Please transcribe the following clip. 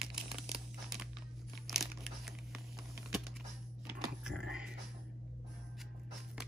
Okay.